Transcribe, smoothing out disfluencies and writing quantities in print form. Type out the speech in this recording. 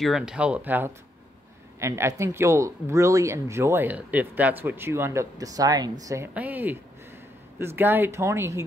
Your Intellipath. And I think you'll really enjoy it if that's what you end up deciding. Saying, hey, this guy, Tony, he